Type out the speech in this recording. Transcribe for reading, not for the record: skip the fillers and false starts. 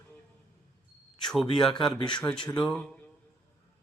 ছবি আঁকার বিষয় ছিল।